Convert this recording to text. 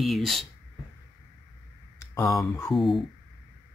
Who